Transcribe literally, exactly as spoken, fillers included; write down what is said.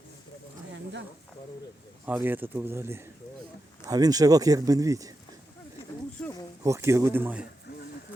А то взагалі. А він широкий, як медвідь. Ох, які груди має.